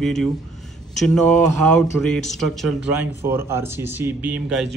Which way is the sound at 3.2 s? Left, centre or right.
Centre.